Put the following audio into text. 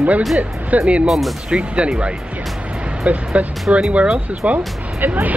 Where was it? Certainly in Monmouth Street at any rate. Yeah. Best for anywhere else as well? In London.